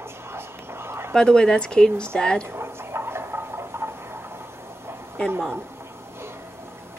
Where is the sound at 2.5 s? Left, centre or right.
Right.